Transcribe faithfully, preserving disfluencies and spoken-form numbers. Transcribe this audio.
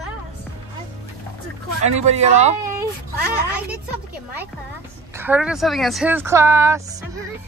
Anybody at all? I, I did something in my class. Carter did something in his class. I'm pretty